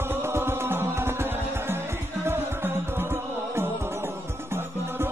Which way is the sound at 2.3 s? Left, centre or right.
Right.